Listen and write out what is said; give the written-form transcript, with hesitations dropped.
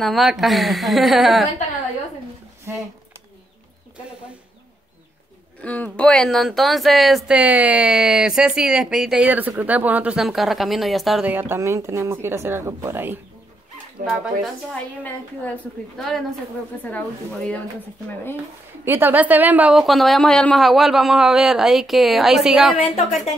La hamaca. Le cuentan a la Jocelyn. Sí. ¿Qué le cuentan? Bueno, entonces, Ceci, despedite ahí de los suscriptores, porque nosotros tenemos que agarrar camino, ya es tarde, ya también tenemos que ir a hacer algo por ahí. Va, pues entonces ahí me despido de los suscriptores, no sé, creo que será el último video entonces que me ven. Y tal vez te ven, vos, cuando vayamos allá al Majagual, vamos a ver ahí que ahí siga. Evento que